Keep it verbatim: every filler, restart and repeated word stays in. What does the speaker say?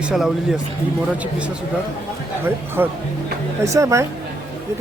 पिसा लावलेली असते. ही मोराची पिसासुद्धा हय हत. कैसा आहे भाई?